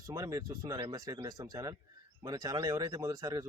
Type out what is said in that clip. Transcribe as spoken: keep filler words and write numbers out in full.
సుమన్, మీరు చూస్తున్నారు ఎంఎస్ రైతు నేస్తం ఛానల్. మన ఛానల్ ఎవరైతే మొదటిసారిగా.